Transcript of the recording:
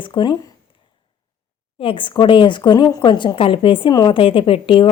వేసుకొని ఎగ్స్ కూడా వేసుకొని కొంచెం కలిపేసి మూత అయితే పెట్టి.